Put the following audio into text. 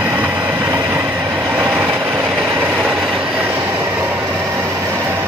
(no speech)